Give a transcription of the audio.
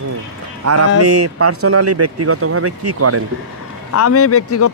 আর আপনি পার্সোনালি ব্যক্তিগতভাবে কি করেন? আমি ব্যক্তিগত।